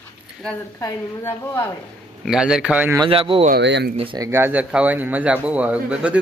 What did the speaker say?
ગાજર ખાવાની મજા બહુ આવે. ગાજર ખાવાની મજા બહુ આવે એમ કે છે. ગાજર ખાવાની મજા બહુ આવે બધું.